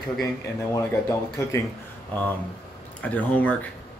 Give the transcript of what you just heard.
Cooking, and then when I got done with cooking, I did homework.